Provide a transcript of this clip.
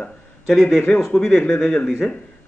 चलिए देख लें, उसको भी देख लेते हैं जल्दी से।